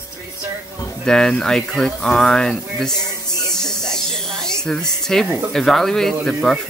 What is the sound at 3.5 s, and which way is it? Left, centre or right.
Snake, centre.